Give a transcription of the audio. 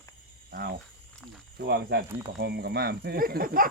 เอาคือวางสัตว์ผีประหมกับมา